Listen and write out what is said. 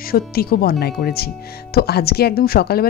সত্যি খুব অন্যায় করেছি। তো আজকে একদম সকালবেলা।